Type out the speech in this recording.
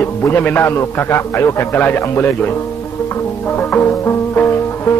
Bonya min n'a n'o ka kan, a y'o kɛ Galaji Anbɔlɛjɔ ye.